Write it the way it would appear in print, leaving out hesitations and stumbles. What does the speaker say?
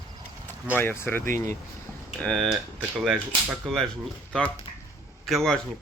Має всередині такелажні.